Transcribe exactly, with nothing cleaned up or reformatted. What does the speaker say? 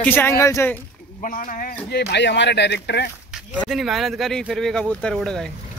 किस एंगल से बनाना है। ये भाई हमारे डायरेक्टर हैं। इतनी मेहनत करी फिर भी कबूतर उड़ गए।